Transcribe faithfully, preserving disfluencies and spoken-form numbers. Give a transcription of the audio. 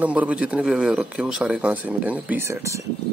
Number पे जितने भी अवयव रखे वो सारे कहाँ से मिलेंगे, बी सेट से।